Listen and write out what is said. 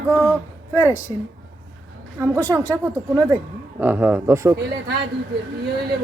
গো ফেরেছেন, আমাকে সংসার কতক্ষণে দেখবো। আহা দর্শক।